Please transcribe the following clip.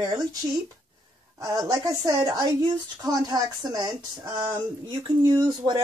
Fairly cheap. Like I said, I used contact cement. You can use whatever.